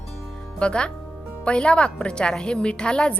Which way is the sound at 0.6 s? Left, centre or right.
Centre.